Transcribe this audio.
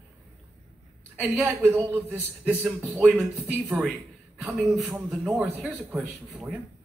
And yet, with all of this employment thievery coming from the north, here's a question for you.